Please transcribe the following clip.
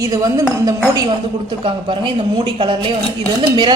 இது வந்து இந்த மூடி வந்து கொடுத்துருக்காங்க பாருங்க. இந்த மூடி கலர்லேயே வந்து இது வந்து மிரர்.